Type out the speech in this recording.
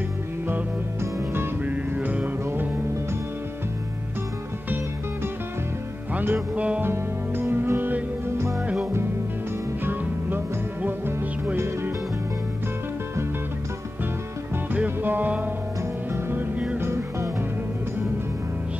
Nothing to me at all. And if only my own true love was waiting, if I could hear her heart.